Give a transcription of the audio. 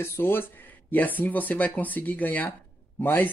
Pessoas e assim você vai conseguir ganhar mais.